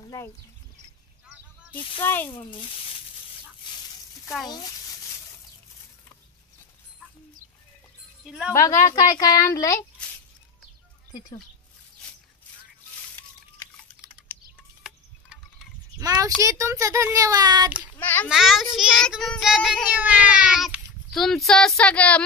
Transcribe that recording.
नाही. ही काय मम्मी? काय? बघा काय काय आणलंय ते ठेव. मावशी तुमचं धन्यवाद. मावशी तुमचं धन्यवाद. तुमचं सगळं.